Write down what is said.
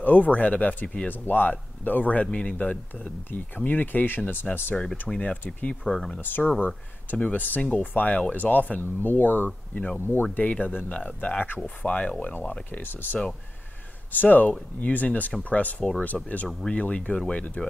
Overhead of FTP is a lot. The overhead meaning the communication that's necessary between the FTP program and the server to move a single file is often more, you know, more data than the actual file in a lot of cases. So using this compressed folder is a really good way to do it.